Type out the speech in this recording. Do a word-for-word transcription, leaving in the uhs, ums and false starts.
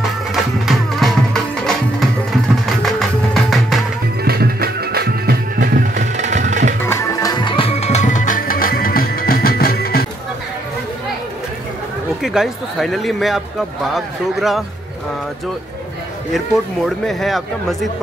Okay guys, तो finally मैं आपका बागडोगरा जो एयरपोर्ट मोड़ में है आपका मस्जिद।